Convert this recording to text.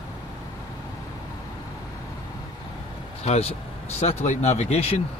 It has satellite navigation.